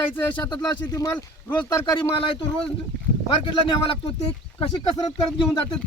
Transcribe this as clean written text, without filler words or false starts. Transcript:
जायचंय, शेतातला शेतीमाल रोज तरकारी माल आहे, तो रोज मार्केटला न्यावा लागतो. ते कशी कसरत करत घेऊन जाते.